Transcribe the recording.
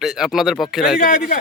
আপনাদের পক্ষে রায়টা।